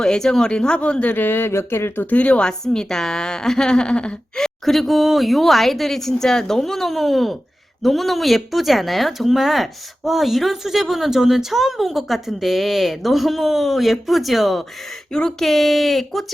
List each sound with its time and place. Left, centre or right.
0.0 s a woman's voice: centre
1.1 s speech: left
2.0 s a woman's voice: left
2.5 s a woman's voice: centre
4.4 s speech: centre